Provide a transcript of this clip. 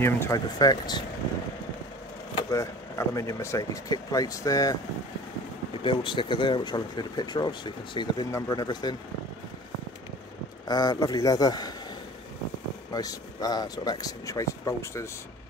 Type effect. Got the aluminium Mercedes kickplates there, the build sticker there, which I'll include a picture of so you can see the VIN number and everything. Lovely leather, nice sort of accentuated bolsters.